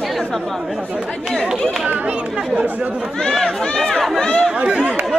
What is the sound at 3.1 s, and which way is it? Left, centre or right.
Speech, centre.